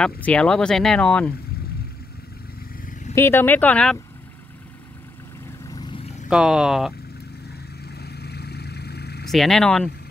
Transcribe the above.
ครับเสีย 100% แน่นอน พี่เติมเม็ดก่อนครับ ก็ เสียแน่นอน